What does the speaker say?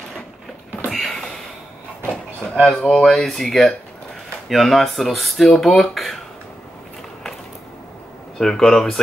So as always, you get your nice little steel book. So we've got obviously